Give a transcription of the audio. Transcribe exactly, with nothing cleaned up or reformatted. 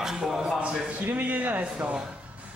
昼見ゲーじゃないですか、もう。